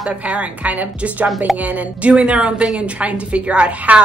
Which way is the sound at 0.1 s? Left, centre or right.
Right.